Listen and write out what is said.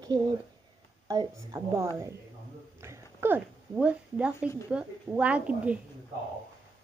Oats and barley. Good. Worth nothing but wagged.